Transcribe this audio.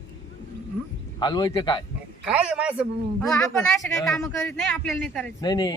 हलवायचं काय? काय आहे माझं? अहो, आपण असे काही काम करीत नाही, आपल्याला नाही करायचं. नाही नाही.